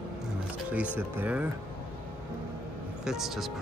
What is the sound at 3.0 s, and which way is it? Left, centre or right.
Speech, centre.